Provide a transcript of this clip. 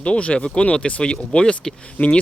Продовжує виконувати свої обов'язки міністра.